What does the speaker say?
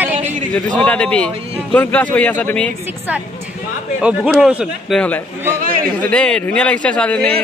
জ্যোতিস্মিতা দেৱী। কোন ক্লাছ পঢ়ি আছা তুমি? ছিক্সত। অ', বহুত সৰুচোন তেনেহ'লে। ঠিক আছে দেই, ধুনীয়া লাগিছে ছোৱালীজনী।